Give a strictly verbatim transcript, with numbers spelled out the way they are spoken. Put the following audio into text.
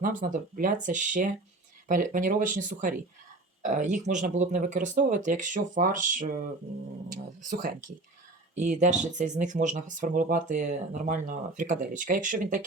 Нам знадобляться ще паніровочні сухарі. Е, Їх можна було б не використовувати, якщо фарш е, м, сухенький. І держиться, з них можна сформувати нормально фрикаделечка. Якщо він такий